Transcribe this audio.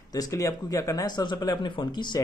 तो इसके लिए आपको क्या करना है, सबसे पहले अपने फ़ोन की